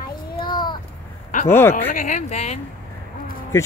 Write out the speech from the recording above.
Look. Look at him, Ben. Get